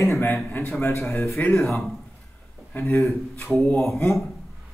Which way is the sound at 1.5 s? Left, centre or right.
Centre.